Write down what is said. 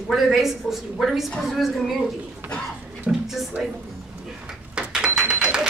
What are they supposed to do? What are we supposed to do as a community? Just like.